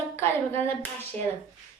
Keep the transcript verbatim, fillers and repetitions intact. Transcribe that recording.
Hadi bakalım başlayalım.